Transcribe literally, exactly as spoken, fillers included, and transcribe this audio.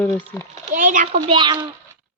এই দেখো ব্যাং।